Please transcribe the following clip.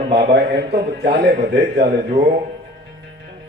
બાબા એમ તો ચાલે, બધે જ ચાલે. જુઓ.